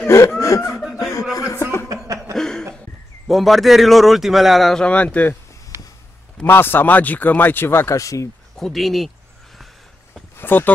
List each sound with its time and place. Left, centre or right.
0.0 s chuckle: left
1.3 s a sound: left
2.3 s cough: centre
3.3 s a man's voice: centre
4.8 s speech: left
6.4 s speech: left
7.9 s speech: left
8.5 s a man's voice: centre
10.3 s a sound: left